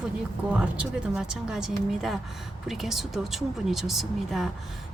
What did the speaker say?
있고 앞쪽에도 마찬가지입니다. 뿌리 개수도 충분히 좋습니다.